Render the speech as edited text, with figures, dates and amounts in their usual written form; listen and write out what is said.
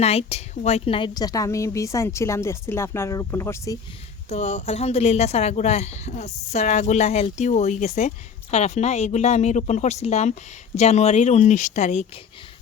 Night, white night, যেটা আমি বীজ আনছিলাম, দেখছিলাম আপনারা রোপণ করছি। তো আলহামদুলিল্লাহ চারাগুলা হেলথিও হয়ে গেছে, খারাপ না। এগুলা আমি রোপণ করছিলাম জানুয়ারির 19 তারিখ।